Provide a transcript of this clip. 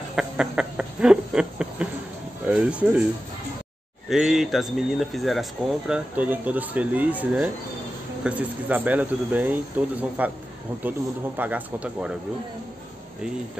É isso aí. Eita, as meninas fizeram as compras, todas felizes, né? Francisca e Isabela, tudo bem? Todo mundo vão pagar as contas agora, viu? Eita.